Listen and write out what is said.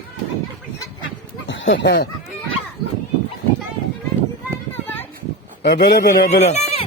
Ebele beni ebele.